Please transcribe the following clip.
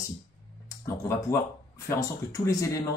Ici. Donc on va pouvoir faire en sorte que tous les éléments